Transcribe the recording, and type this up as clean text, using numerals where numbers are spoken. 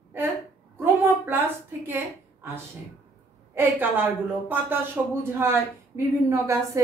Chromoplast থেকে আসে। এই কালারগুলো, পাতা সবুজ হয় বিভিন্ন গাছে।